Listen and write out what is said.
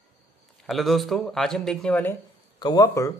Hello दोस्तों, आज हम देखने वाले हैं कौवा पर।